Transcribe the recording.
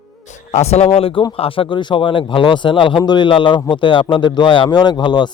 আসসালামু আলাইকুম, আশা করি সবাই অনেক ভালো আছেন। আলহামদুলিল্লাহ, আল্লাহর রহমতে আপনাদের দোয়ায় আমি অনেক ভালো আছি।